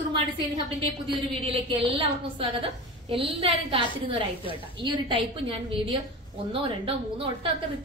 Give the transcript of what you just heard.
സുറുമ design ഹബിന്റെ പുതിയൊരു വീഡിയോയിലേക്ക് എല്ലാവർക്കും സ്വാഗതം. എല്ലാവരും കാത്തിരുന്ന ഒരു ഐറ്റം കേട്ടോ. ഈ ഒരു ടൈപ്പ് ഞാൻ വീഡിയോ ഒന്നോ രണ്ടോ മൂന്നോ ഒട്ടോ ഒക്കെ.